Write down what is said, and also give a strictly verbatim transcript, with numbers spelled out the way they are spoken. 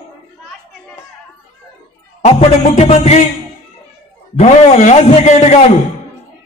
అప్పటి ముఖ్యమంత్రి గౌరవ రాజశేఖర రెడ్డి గారు.